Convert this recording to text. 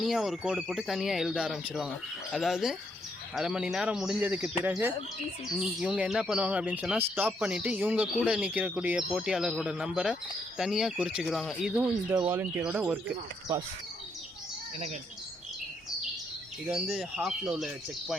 தனியாக ஒரு கோடு போட்டு தனியாக எழுத ஆரம்பிச்சிருவாங்க. அதாவது அரை மணி நேரம் முடிஞ்சதுக்கு பிறகு இவங்க என்ன பண்ணுவாங்க அப்படின்னு சொன்னால், ஸ்டாப் பண்ணிவிட்டு இவங்க கூட நிற்கிறக்கூடிய போட்டியாளர்களோட நம்பரை தனியாக குறிச்சிக்கிடுவாங்க. இதுவும் இந்த வாலண்டியரோட ஒர்க்கு. பாஸ். என்னங்க, இது வந்து ஹாஃப் லெவலில் செக் பாயிண்ட்.